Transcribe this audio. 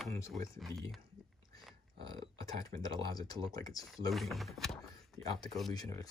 Comes with the attachment that allows it to look like it's floating, the optical illusion of it.